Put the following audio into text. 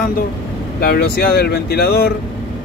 La velocidad del ventilador.